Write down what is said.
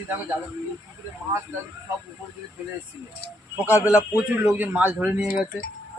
দেখো যাদবপুর পুকুরে মাছ টাছ সব উপরের দিকে চলে এসেছিলো। সকালবেলা প্রচুর লোকজন মাছ ধরে নিয়ে গেছে।